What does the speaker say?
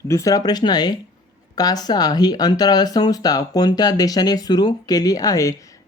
दुसरा प्रश्न आहे, कासा ही अंतराळ संस्था कोणत्या देशाने सुरू केली आहे?